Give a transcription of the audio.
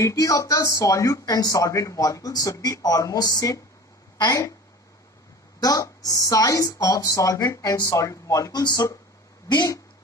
Of the solute and solvent molecules should be almost same, and the size of solvent and solute molecules should be